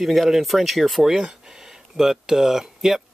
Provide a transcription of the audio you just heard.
Even got it in French here for you. But, yep.